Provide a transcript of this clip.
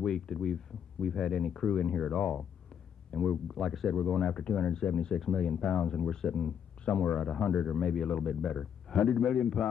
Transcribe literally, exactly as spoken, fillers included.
Week that we've we've had any crew in here at all. And we're, like I said, we're going after two hundred seventy-six million pounds, and we're sitting somewhere at a hundred or maybe a little bit better. one hundred million pounds.